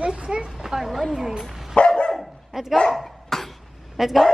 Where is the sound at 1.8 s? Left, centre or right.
Left.